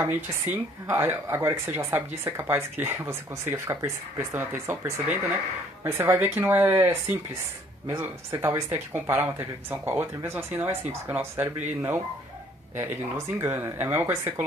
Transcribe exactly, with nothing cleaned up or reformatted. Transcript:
Sim, agora que você já sabe disso, é capaz que você consiga ficar prestando atenção, percebendo, né? Mas você vai ver que não é simples. Mesmo você talvez tenha que comparar uma televisão com a outra, mesmo assim não é simples, porque o nosso cérebro ele não, é, ele nos engana. É a mesma coisa que você